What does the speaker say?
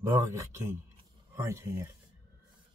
Burger King, right here.